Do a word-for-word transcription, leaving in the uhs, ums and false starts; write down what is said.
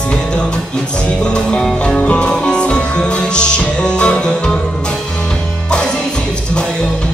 Светом и тибом был неслыханно щедр. Позитив твоем.